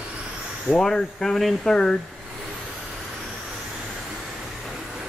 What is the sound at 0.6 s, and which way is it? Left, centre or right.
Speech, centre.